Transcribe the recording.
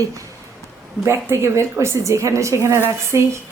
Bag থেকে বের করছি, যেখানে সেখানে রাখছি।